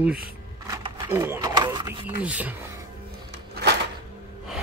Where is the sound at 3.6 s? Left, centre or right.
Right.